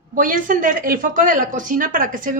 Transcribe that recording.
Voy a encender el foco de la cocina para que se vea.